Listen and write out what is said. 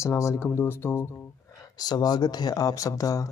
अस्सलाम वालेकुम दोस्तों, स्वागत है आप सबका।